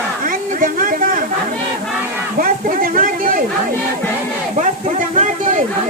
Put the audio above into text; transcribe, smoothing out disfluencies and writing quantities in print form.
अन्न जहाँ का, वस्त्र जहाँ के, वस्त्र जहाँ के।